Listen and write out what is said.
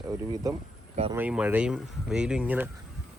ഒരുവിധം. കാരണം ഈ മഴയും വെയിലും ഇങ്ങനെ.